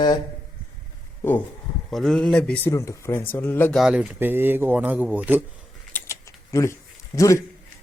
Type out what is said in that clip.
ಓ, ಒಳ್ಳೆ ಬಿಸಿಲುಂಟು ಫ್ರೆಂಡ್ಸ್, ಒಳ್ಳೆ ಗಾಳಿ ಉಂಟು, ಬೇಗ ಒಣಗಬಹುದು. Julie Julie.